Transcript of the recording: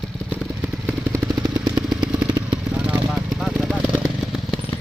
No, no, basta, basta, basta.